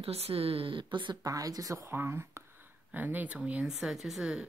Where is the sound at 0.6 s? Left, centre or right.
Right.